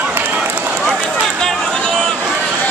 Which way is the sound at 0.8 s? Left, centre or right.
Centre.